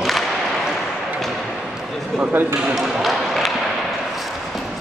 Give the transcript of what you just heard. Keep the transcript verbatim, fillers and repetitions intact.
So, fertig.